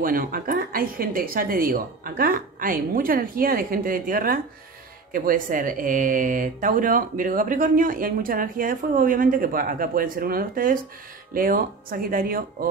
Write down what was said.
Bueno, acá hay gente, ya te digo, acá hay mucha energía de gente de tierra, que puede ser Tauro, Virgo, Capricornio, y hay mucha energía de fuego, obviamente, que acá pueden ser uno de ustedes, Leo, Sagitario.